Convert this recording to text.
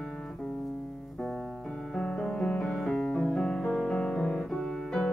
(no speech)